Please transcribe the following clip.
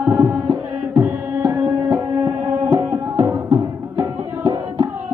(no speech)